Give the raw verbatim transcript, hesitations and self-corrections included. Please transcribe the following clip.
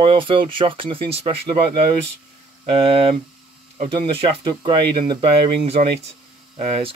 Oil-filled shocks, nothing special about those. Um, I've done the shaft upgrade and the bearings on it. Uh, it's